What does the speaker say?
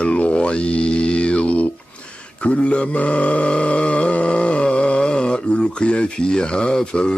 الغيظ. كلما ألقي فيها.